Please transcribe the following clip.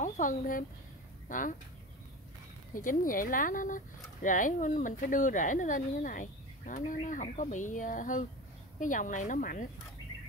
Bón phân thêm đó. Thì chính vậy lá nó rễ mình phải đưa rễ nó lên như thế này đó, nó không có bị hư. Cái dòng này nó mạnh.